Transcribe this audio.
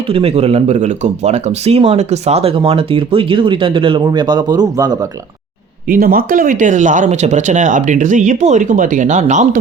உரிமை குரல் நண்பர்களுக்கும் வணக்கம். சீமானுக்கு சாதகமான தீர்ப்பு இது குறித்த இந்த முழுமையாக பார்க்க போறோம். வாங்க பார்க்கலாம். இந்த மக்களவை தேர்தலில் ஆரம்பித்த பிரச்சனை அப்படின்றது இப்போ வரைக்கும் பார்த்தீங்கன்னா நாம்.